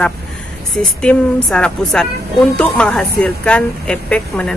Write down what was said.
Sistem saraf pusat untuk menghasilkan efek menenangkan.